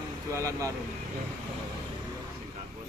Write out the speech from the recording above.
Jualan warung.